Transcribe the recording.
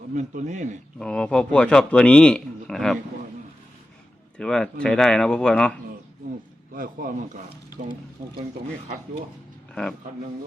มันตัวนี้นี่ โอ้พ่อพัวชอบตัวนี้นะครับ ถือว่าใช้ได้นะพ่อพัวเนาะ เออต้องไล่ข้อมันก็ต้องมีขัดอยู่ ครับ ขัดหนึ่ง.